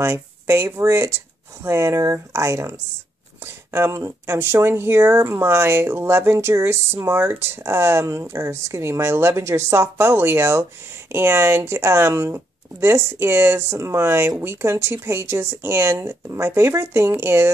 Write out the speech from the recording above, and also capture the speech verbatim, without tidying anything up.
My favorite planner items. Um, I'm showing here my Levenger Smart, um, or excuse me, my Levenger Soft Folio, and um, this is my week on two pages, and my favorite thing is